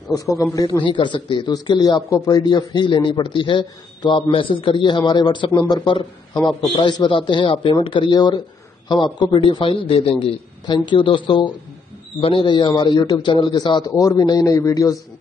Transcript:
उसको कंप्लीट नहीं कर सकते, तो उसके लिए आपको PDF ही लेनी पड़ती है। तो आप मैसेज करिए हमारे व्हाट्सएप नंबर पर, हम आपको प्राइस बताते हैं, आप पेमेंट करिए और हम आपको PDF file दे देंगे। Thank you दोस्तों, बने रहिए हमारे यूट्यूब चैनल के साथ और भी नई नई वीडियोस।